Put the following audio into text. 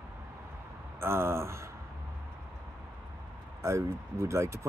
I would like to point